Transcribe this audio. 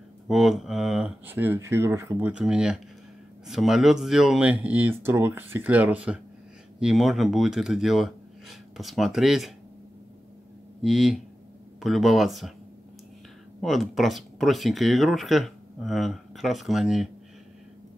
Вот, следующая игрушка будет у меня самолет, сделанный из трубок стекляруса. И можно будет это дело посмотреть и полюбоваться. Вот простенькая игрушка, краска на ней.